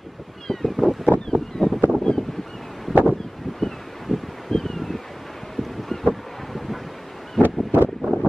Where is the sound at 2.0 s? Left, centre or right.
Centre.